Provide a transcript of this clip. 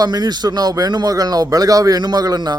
ಮಿನಿಸ್ಟರ್ನ, ಒಬ್ಬ ಹೆಣ್ಣುಮಗಳನ್ನ, ಒಬ್ಬ ಬೆಳಗಾವಿ ಹೆಣ್ಣುಮಗಳನ್ನ.